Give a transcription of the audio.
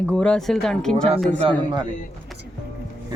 गोरा असेल तर आणखीन छान गोरा असेल तर दिसणार. अजून भारी.